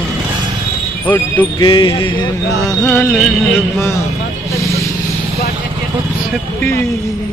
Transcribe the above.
Oduge nalan ma. Sepi.